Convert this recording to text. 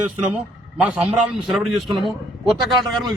చేస్తున్నాము, మా సంబరాలను సెలబ్రేట్ చేస్తున్నాము. కొత్త కలెక్టర్ గారు.